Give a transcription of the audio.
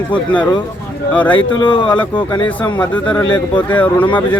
పోతున్నారు. రైతులు వాళ్ళకు కనీసం మద్దతు ధర లేకపోతే రుణమాఫీ.